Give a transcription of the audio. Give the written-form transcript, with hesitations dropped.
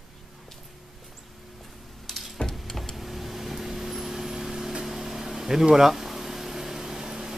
Et nous voilà.